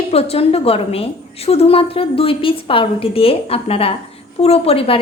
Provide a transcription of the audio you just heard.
প্রচণ্ড গরমে শুধুমাত্র 2 পিস পাউরুটি দিয়ে আপনারা পুরো পরিবারের।